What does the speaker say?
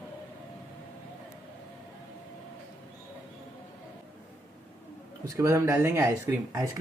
उसके बाद हम डाल देंगे ice cream. Ice cream.